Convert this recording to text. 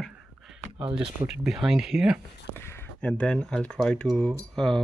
I'll just put it behind here, and then I'll try to